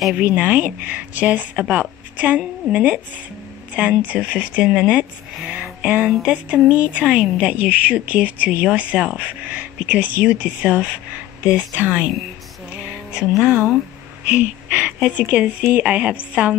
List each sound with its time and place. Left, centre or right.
0.1 s a woman's voice: right
13.1 s speech: centre
14.2 s speech: right